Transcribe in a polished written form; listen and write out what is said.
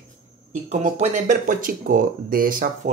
Y como pueden ver, pues chicos, de esa forma.